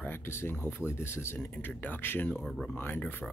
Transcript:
Practicing. Hopefully this is an introduction or reminder for